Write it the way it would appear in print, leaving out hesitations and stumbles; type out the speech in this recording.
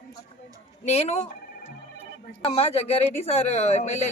నేను అమ్మ Jaggareddy sir MLA.